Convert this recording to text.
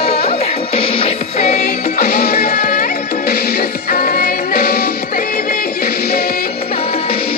I say alright, 'cause I know, baby, you make my